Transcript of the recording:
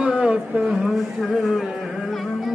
पहुँचे।